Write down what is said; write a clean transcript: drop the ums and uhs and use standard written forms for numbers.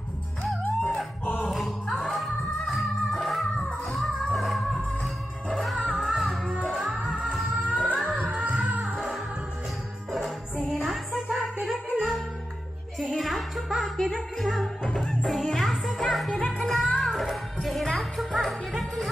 सेहरा सजा के रखना, चेहरा छुपा के रखना, सेहरा सजा के रखना, चेहरा छुपा के रखना।